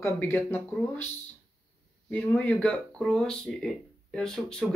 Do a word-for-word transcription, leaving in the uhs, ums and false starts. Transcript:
Kabigat na krus. Biro mo, you got cross, su-